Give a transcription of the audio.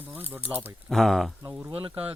ದೊಡ್ಡ ಲಾಭ ಐತಿ. ನಾವು ಉರ್ವಲಕ.